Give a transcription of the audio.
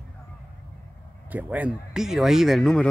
Qué buen tiro ahí del número